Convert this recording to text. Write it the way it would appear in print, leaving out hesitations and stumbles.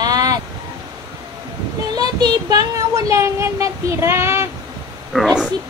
Lola, di ba nga wala nga natira? Kasi